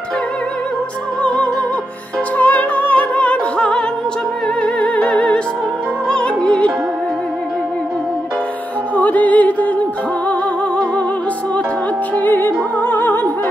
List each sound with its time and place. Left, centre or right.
1.2 s music: left
3.5 s music: centre
8.9 s music: left
12.2 s music: left